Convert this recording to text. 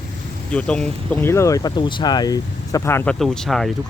อยู่ตรงนี้เลยประตูชัยสะพานประตูชัยทุก